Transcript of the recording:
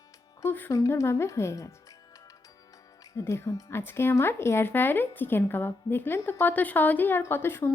খুব সুন্দরভাবে হয়ে গেছে। তো দেখুন আজকে আমার এয়ার ফ্রায়ারে চিকেন কাবাব দেখলেন তো কত সহজেই আর কত সুন্দর।